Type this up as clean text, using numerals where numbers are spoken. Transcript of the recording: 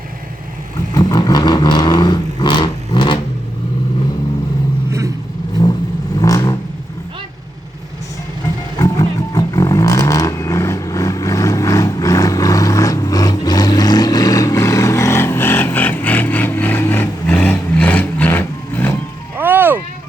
โอ้